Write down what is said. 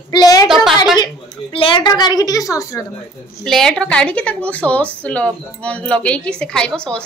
ପ୍ଲେଟର କାଢିକି ଟିକେ ସସ୍ ଦବ। ପ୍ଲେଟ୍ର କାଢ଼ିକି ତାକୁ ମୁଁ ସସ୍ ଲଗେଇକି ସେ ଖାଇବ ସସ୍।